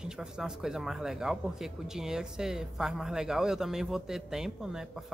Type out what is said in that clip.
A gente vai fazer umas coisas mais legal, porque com o dinheiro você faz mais legal. Eu também vou ter tempo, né, pra